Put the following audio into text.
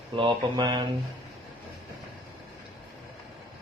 รอประมาณ